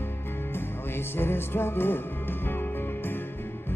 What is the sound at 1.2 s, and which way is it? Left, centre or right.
Music, left.